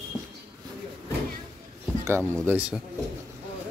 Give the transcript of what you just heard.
काम हुँदैछ।